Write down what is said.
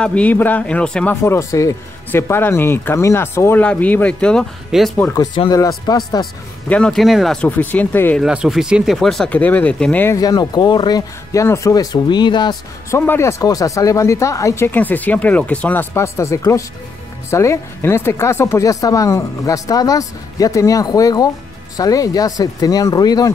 Vibra, en los semáforos se paran y camina sola, vibra y todo, es por cuestión de las pastas. Ya no tienen la suficiente fuerza que debe de tener, ya no corre, ya no sube subidas, son varias cosas, ¿sale, bandita? Ahí chéquense siempre lo que son las pastas de clutch, ¿sale? En este caso pues ya estaban gastadas, ya tenían juego, ¿sale? Ya se tenían ruido.